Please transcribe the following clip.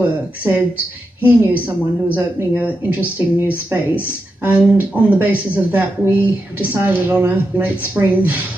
Work said he knew someone who was opening an interesting new space, and on the basis of that we decided on a late spring.